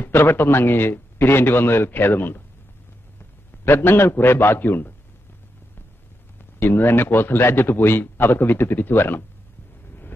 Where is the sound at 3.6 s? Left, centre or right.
Left.